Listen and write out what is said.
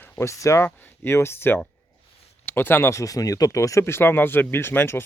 Ось ця і ось ця. Оце у нас основні. Тобто ось пішла в нас вже більш-менш.